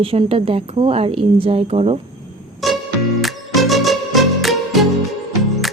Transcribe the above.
স্টেশনটা দেখো আর এনজয় করো।